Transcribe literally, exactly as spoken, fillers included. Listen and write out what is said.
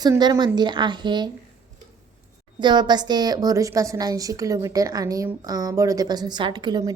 सुंदर मंदिर आहे. जवळपास ते भरूचपासून ऐंशी किलोमीटर आणि बडोद्यापासून साठ किलोमीटर.